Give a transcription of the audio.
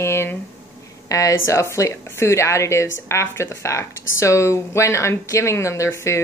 As food additives after the fact. So when I'm giving them their food,